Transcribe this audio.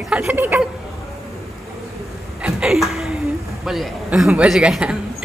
खाना निकाल। बच गए। बच गया।